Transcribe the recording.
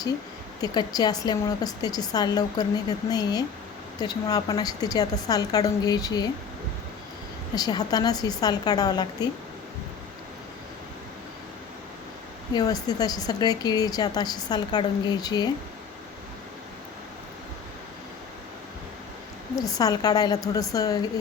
ते कच्चे असल्यामुळं कसं त्याची साल लवकर निघत नाही आहे, त्याच्यामुळं आपण अशी त्याची आता साल काढून घ्यायची आहे. अशी हातानंच ही साल काढावं लागते व्यवस्थित. अशी सगळ्या केळीची आता अशी साल काढून घ्यायची आहे. जर साल काढायला थोडंसं.